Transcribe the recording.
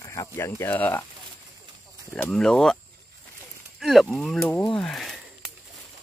Hấp dẫn chưa? Lụm lúa. Lụm lúa.